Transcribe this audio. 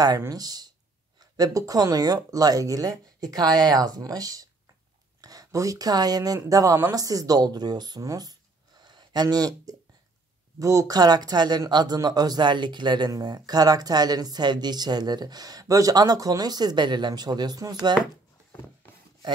Vermiş ve bu konuyla ilgili hikaye yazmış. Bu hikayenin devamını siz dolduruyorsunuz. Yani bu karakterlerin adını, özelliklerini, karakterlerin sevdiği şeyleri. Böylece ana konuyu siz belirlemiş oluyorsunuz ve